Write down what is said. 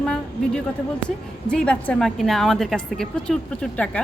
মা ভিডিও কথা বলছি, যেই বাচ্চার মা কিনা আমাদের কাছ থেকে প্রচুর প্রচুর টাকা।